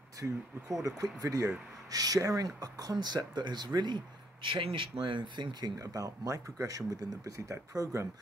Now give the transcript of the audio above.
To record a quick video sharing a concept that has really changed my own thinking about my progression within the Busy Dad program.